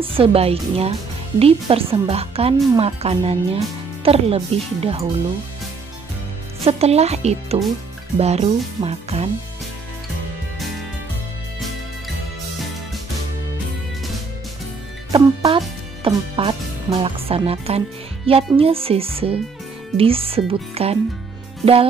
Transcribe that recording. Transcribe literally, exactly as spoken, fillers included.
Sebaiknya dipersembahkan makanannya terlebih dahulu. Setelah itu baru makan. Tempat-tempat melaksanakan Yadnya Sesa disebutkan dalam.